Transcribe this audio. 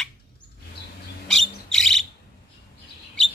(no speech)